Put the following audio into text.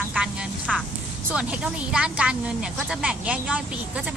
างการเงินค่ะ ส่วนเทคโนโลยีด้านการเงินเนี่ยก็จะแบ่งแยกย่อยไปอีกก็จะ